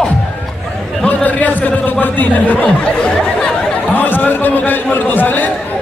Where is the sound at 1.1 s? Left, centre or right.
Left.